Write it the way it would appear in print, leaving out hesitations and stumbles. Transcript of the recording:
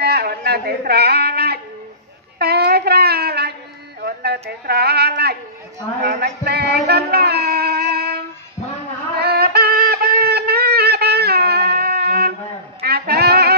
អូននៅតែស្រឡាញ់តែស្រឡាញ់អូននៅតែស្រឡាញ់ស្រឡាញ់តែកន្លងបាបាណាបាអាស។